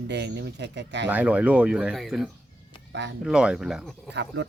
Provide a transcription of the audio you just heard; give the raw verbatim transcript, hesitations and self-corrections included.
แดงนี่ไม่ใช่ใกล้ๆ หลายร้อยโลอยู่เลยเป็น บ้าน เป็นร้อยพุ่นแล้ว ขับรถ